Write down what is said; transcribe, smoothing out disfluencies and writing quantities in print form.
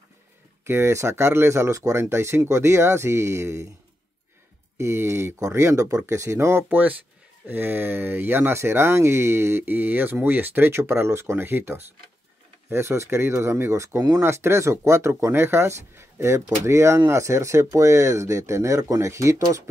Que sacarles a los 45 días y corriendo, porque si no, pues ya nacerán y es muy estrecho para los conejitos. Eso es, queridos amigos, con unas 3 o 4 conejas podrían hacerse pues de tener conejitos.